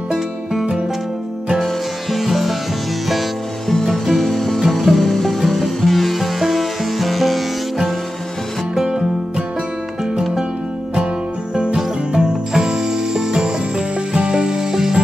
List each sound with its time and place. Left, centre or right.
1.6 s music: centre
11.5 s music: centre